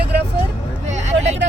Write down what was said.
Photographer.